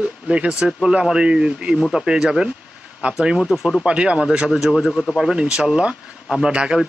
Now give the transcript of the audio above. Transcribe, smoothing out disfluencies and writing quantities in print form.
লিখে সেভ করলে আমার এই ইমোটা পেয়ে যাবেন। আপনার ইমোতে ফটো পাঠিয়ে আমাদের সাথে যোগাযোগ করতে পারবেন ইনশাল্লাহ। আমরা ঢাকা।